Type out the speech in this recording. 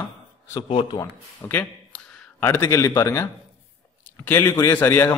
So fourth one. Okay, அடுத்த கேள்வி பாருங்க. கேள்விக்குரிய சரியாக